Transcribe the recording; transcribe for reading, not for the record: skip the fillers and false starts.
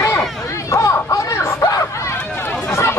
2, 1, старт!